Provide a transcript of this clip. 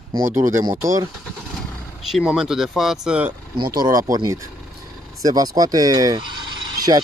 Modulul de motor și în momentul de față motorul a pornit. Se va scoate și